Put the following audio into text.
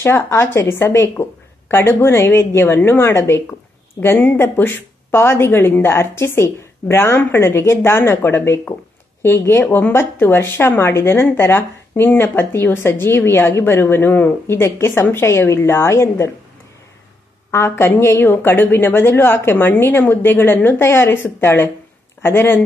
ಆಚರಿಸಬೇಕು. ಕಡುಬು ನೈವೇದ್ಯವನ್ನು ಮಾಡಬೇಕು. ಗಂಧ ಪುಷ್ಪಾದಿಗಳಿಂದ ಅರ್ಚಿಸಿ ಬ್ರಾಹ್ಮಣರಿಗೆ ದಾನ ಕೊಡಬೇಕು. ಹೀಗೆ 9 ವರ್ಷ ಮಾಡಿದ ನಂತರ ನಿನ್ನ ಪತಿಯು ಸಜೀವಿಯಾಗಿ ಬರುವನು, ಇದಕ್ಕೆ ಸಂಶಯವಿಲ್ಲ ಎಂದರು. ಆ ಕನ್ಯೆಯು ಕಡುಬಿನ ಬದಲು ಆಕೆ ಮಣ್ಣಿನ ಮುದ್ದೆಗಳನ್ನು ತಯಾರಿಸುತ್ತಾಳೆ. ಅದರಂತೆ.